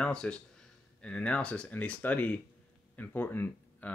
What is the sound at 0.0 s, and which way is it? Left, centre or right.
Speech, centre.